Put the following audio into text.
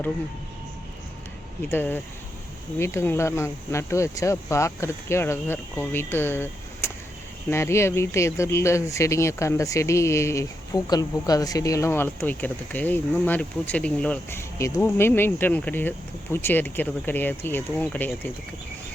இதை வீட்டுங்கள நான் நட்டு வச்சா பார்க்குறதுக்கே அழகாக இருக்கும். வீட்டு நிறைய வீட்டு எதிரில் செடிங்க, கண்ட செடி பூக்கள் பூக்காத செடியெல்லாம் வளர்த்து வைக்கிறதுக்கு இந்த மாதிரி பூச்செடிங்கள எதுவுமே மெயின்டைன் கிடையாது. பூச்சி அரிக்கிறது கிடையாது, எதுவும் கிடையாது இதுக்கு.